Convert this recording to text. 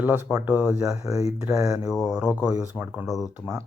ಎಲ್ಲೋ spot ಜಾಸ್ತಿ ಇದ್ದರೆ ನೀವು ರೋಕೋ ಯೂಸ್ ಮಾಡ್ಕೊಂಡೋದು ಉತ್ತಮ.